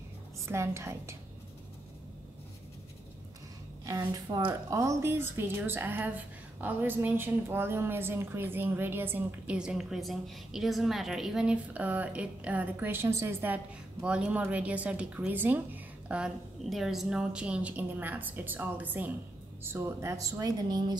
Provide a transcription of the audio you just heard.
Slant height. And for all these videos, I have always mentioned volume is increasing, radius is increasing. It doesn't matter, even if the question says that volume or radius are decreasing, there is no change in the maths, it's all the same. So that's why the name is